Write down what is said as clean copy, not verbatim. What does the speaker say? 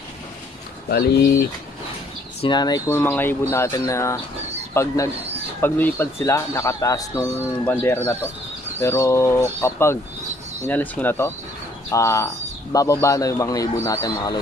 Bali, sinanay ko yung mga ibon natin na pag lumipad sila, nakataas nung bandera na to. Pero kapag inalis ko na to, bababa na yung mga ibon natin mga lods.